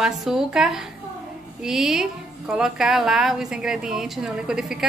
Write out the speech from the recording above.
Açúcar e colocar lá os ingredientes no liquidificador.